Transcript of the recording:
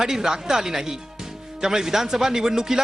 आघाडी राखता आली नाही. त्यामुळे विधानसभा निवडणुकीला.